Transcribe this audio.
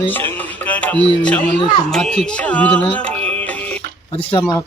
ఈ మళ్ళీ మార్చి 9న ప్రతిష్టా.